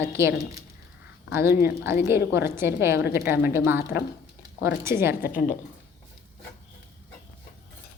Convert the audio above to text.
ആക്കിയായിരുന്നു. അതും അതിന്റെ ഒരു കുറച്ചൊരു ഫ്ലേവർ കിട്ടാൻ വേണ്ടി മാത്രം കുറച്ച് ചേർത്തിട്ടുണ്ട്.